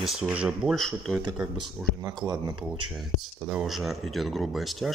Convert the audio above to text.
Если уже больше, то это как бы уже накладно получается. Тогда уже идет грубая стяжка.